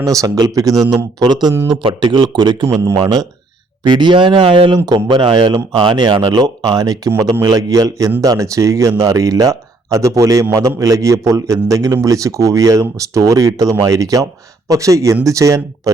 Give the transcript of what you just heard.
സങ്കല്പിക്കുന്നതെന്നും പുറത്തുനിന്ന് പട്ടികൾ കുരയ്ക്കുമെന്നുമാണ്. പിടിയാനായാലും കൊമ്പനായാലും ആനയാണല്ലോ. ആനയ്ക്ക് മദം ഇളകിയാൽ എന്താണ് ചെയ്യുകയെന്ന് അറിയില്ല. അതുപോലെ മദം ഇളകിയപ്പോൾ എന്തെങ്കിലും വിളിച്ച് കൂവിയതും സ്റ്റോറി ഇട്ടതുമായിരിക്കാം. പക്ഷെ എന്ത് ചെയ്യാൻ?